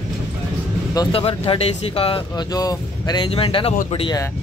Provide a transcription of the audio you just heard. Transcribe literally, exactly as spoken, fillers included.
दोस्तों पर third AC का जो अरेंजमेंट है ना बहुत बढ़िया है।